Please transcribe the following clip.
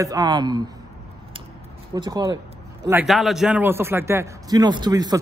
What you call it? Like Dollar General and stuff like that. You know, to be for.